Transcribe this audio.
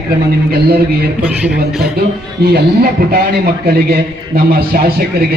ಕಾರ್ಯಕ್ರಮ ನಿಮ್ಗೆಲ್ಲರಿಗೂ ಏರ್ಪಡಿಸಿರುವಂತದ್ದು. ಈ ಎಲ್ಲ ಪುಟಾಣಿ ಮಕ್ಕಳಿಗೆ ನಮ್ಮ ಶಾಸಕರಿಗೆ.